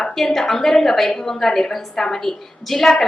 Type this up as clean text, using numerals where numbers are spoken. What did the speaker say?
అత్యంత అంగరంగ వైభవంగా నిర్వహిస్తామని జిల్లా.